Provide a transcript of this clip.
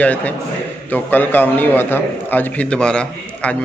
आए थे तो कल काम नहीं हुआ था, आज फिर दोबारा आज।